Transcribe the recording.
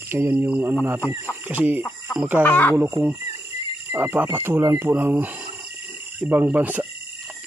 Ngayon yung ano natin. Kasi magkakagulo kung papatulan po ng ibang bansa.